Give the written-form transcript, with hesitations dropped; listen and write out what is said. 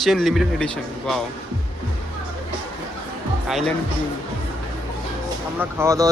Limited edition, wow, island green. আমরা খাওয়া দাওয়া।